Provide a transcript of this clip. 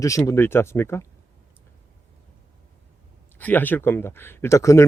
주신 분들 있지 않습니까? 후회하실 겁니다. 일단 그늘.